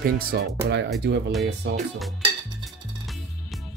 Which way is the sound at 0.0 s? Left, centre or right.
Right.